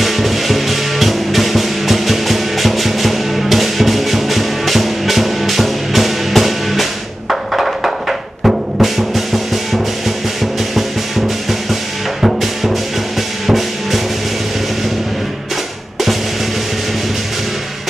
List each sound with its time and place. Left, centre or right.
0.0 s music: centre